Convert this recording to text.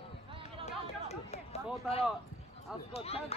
孝太郎、あそこちゃん。